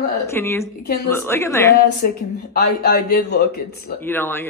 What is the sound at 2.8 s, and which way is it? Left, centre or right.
Speech, left.